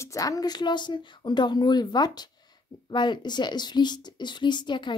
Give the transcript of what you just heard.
Angeschlossen und auch 0 Watt, weil es fließt ja kein.